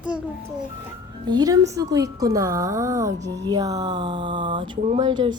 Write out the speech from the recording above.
이름 쓰고 있구나. 이야, 정말 잘.